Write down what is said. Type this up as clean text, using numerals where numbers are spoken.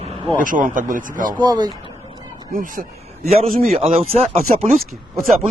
О, Якщо вам так буде цікаво. Військовий. Ну, все. Я розумію, але оце по-людськи? Оце по